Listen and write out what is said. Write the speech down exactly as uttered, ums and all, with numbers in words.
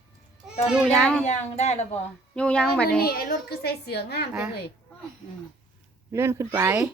ตอนนี้ อยู่ยัง ได้หรือยังได้แล้วบ่ อยู่ยังบัดนี้ นี่ไอ้รถคือใส่เสืองามจังเลย อืม เลื่อนขึ้นไป